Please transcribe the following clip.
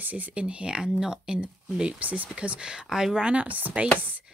This is in here and not in the loops is because I ran out of space.